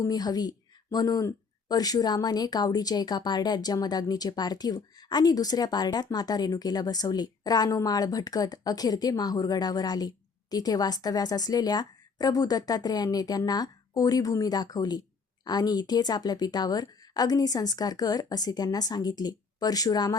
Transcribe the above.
भूमी हवी म्हणून परशुरामाने कावडीच्या एका पारड्यात जमदग्नीचे पार्थिव आणि दुसऱ्या पारड्यात माता रेणुकेला बसवले. रानोमाळ भटकत अखेर ते माहूरगडावर आले. तिथे वास्तव्यास असलेल्या प्रभू दत्तात्रेयांनी त्यांना कोरी भूमी दाखवली आणि इथेच आपल्या पितावर अग्निसंस्कार कर असे त्यांना सांगितले. परशुरामा.